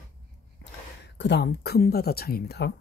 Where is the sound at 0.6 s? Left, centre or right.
Left.